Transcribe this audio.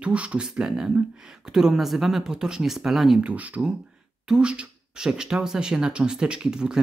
Tłuszczu z tlenem, którą nazywamy potocznie spalaniem tłuszczu, tłuszcz przekształca się na cząsteczki dwutlenku.